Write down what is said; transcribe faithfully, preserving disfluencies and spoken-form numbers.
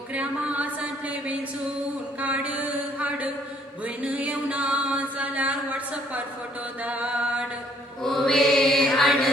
मासांतले वेंचून काड हाड, भयण येवना जाल्यार वॉट्सॅपार फोटो धाड. ओवे हाड.